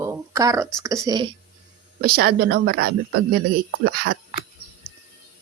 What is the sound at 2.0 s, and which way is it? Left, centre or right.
Speech, right.